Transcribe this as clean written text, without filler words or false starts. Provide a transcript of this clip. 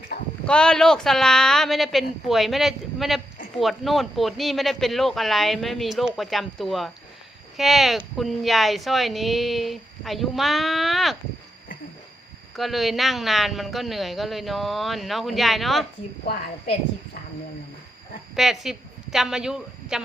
ก็โรคชราไม่ได้เป็นป่วยไม่ได้ปวดโน่นปวดนี่ไม่ได้เป็นโรคอะไร ไม่มีโรคประจำตัว แค่คุณยายสร้อยนี้อายุมาก ก็เลยนั่งนานมันก็เหนื่อยก็เลยนอนเนาะคุณยายเนาะ 80 กว่า 83 แล้วนะ 80จำอายุจำ